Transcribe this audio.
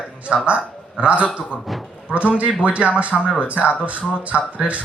ইনশাআল্লাহ রাজত্ব করব। প্রথম যে বইটি আমার সামনে রয়েছে, আদর্শ ছাত্রের।